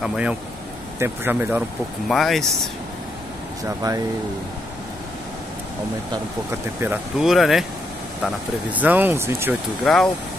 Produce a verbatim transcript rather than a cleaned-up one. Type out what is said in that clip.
Amanhã o tempo já melhora um pouco mais, já vai aumentar um pouco a temperatura, né? Tá na previsão, uns vinte e oito graus.